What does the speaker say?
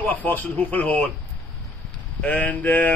Forsten Hof van Hoorn. And.